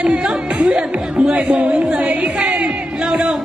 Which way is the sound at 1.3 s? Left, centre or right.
Right.